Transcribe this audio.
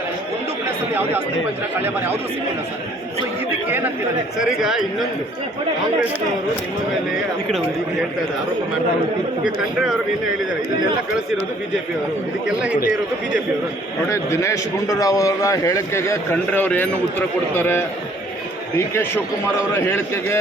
ಒಂದು ಪ್ಲೇಸ್ ಅಲ್ಲಿ ಯಾವುದೇ ಅಸ್ಥಿ ಪಂಜರ, ಕಳೇಬರ ಯಾವುದೂ ಸಿಕ್ಕಿಲ್ಲ ಸರ್. ಸೊ ಇದಕ್ಕೆ ಏನಂತೀರ ನೀವು? ಸರ್, ಈಗ ಇನ್ನೊಂದು, ಕಾಂಗ್ರೆಸ್ನವರು ನಿಮ್ಮ ಮೇಲೆ ಈಗ ಹೇಳ್ತಾ ಇದ್ದಾರೆ, ಆರೋಪ ಮಾಡ್ತಾರೆ. ಈಗ ಖಂಡ್ರೆ ಅವರು ನಿನ್ನೆ ಹೇಳಿದ್ದಾರೆ, ಇದನ್ನೆಲ್ಲ ಕಳಿಸಿರೋದು ಬಿಜೆಪಿ ಅವರು, ಇದಕ್ಕೆಲ್ಲ ಹಿಂದೆ ಇರೋದು ಬಿಜೆಪಿ ಅವರು. ನೋಡಿ, ದಿನೇಶ್ ಗುಂಡೂರಾವ್ ಅವರ ಹೇಳಿಕೆಗೆ ಖಂಡ್ರೆ ಅವರು ಏನು ಉತ್ತರ ಕೊಡ್ತಾರೆ, ಡಿ.ಕೆ. ಶಿವಕುಮಾರ್ ಅವರ ಹೇಳಿಕೆಗೆ.